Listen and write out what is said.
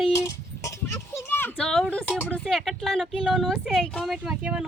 જો અવડું સીપડું છે, કેટલાનો કિલોનું હશે એ કોમેન્ટમાં કહેવાનું.